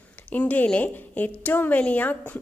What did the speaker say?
ഇന്ത്യയിലെ ഏറ്റവും വലിയ